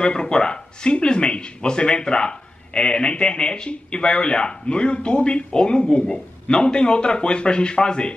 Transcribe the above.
Vai procurar? Simplesmente, você vai entrar na internet e vai olhar no YouTube ou no Google. Não tem outra coisa pra gente fazer.